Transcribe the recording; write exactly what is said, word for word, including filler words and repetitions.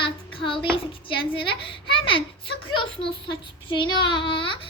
Kaldıysa gideceğiniz yere hemen sıkıyorsunuz saç spreyini.